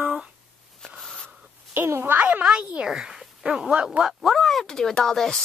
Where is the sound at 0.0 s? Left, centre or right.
Centre.